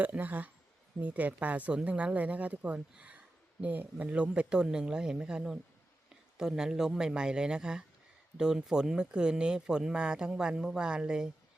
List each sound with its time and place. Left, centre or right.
0.0 s a woman's voice: right